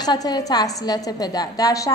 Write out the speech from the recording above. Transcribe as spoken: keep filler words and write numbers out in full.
خاطر تحصیلات پدر در.